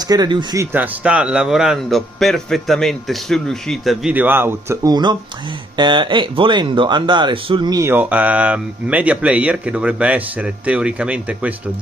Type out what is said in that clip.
Scheda di uscita sta lavorando perfettamente sull'uscita video out 1 e volendo andare sul mio media player, che dovrebbe essere teoricamente questo.